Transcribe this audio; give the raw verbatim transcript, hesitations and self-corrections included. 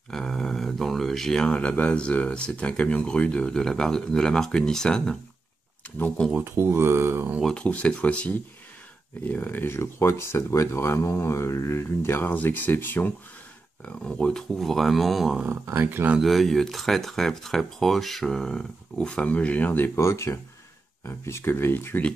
Euh, dans le G un, à la base, c'était un camion grue de, de, la, de la marque Nissan. Donc on retrouve, euh, on retrouve cette fois-ci, et, euh, et je crois que ça doit être vraiment euh, l'une des rares exceptions, euh, on retrouve vraiment un, un clin d'œil très très très proche euh, au fameux G un d'époque, euh, puisque le véhicule est